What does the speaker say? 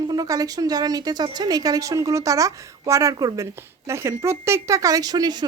সম্পূর্ণ কালেকশন যারা নিতে চাচ্ছেন এই কালেকশনগুলো তারা অর্ডার করবেন। দেখেন প্রত্যেকটা কালেকশনই।